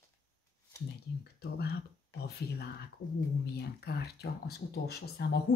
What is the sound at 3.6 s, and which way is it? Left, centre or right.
A woman's voice, left.